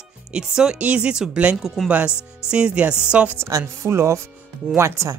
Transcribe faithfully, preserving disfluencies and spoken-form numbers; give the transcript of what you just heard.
It's so easy to blend cucumbers since they are soft and full of water.